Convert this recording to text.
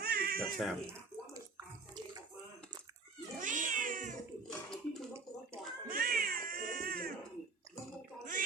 แซ่บๆ